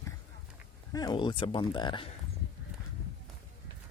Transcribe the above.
Вулиця Бандери.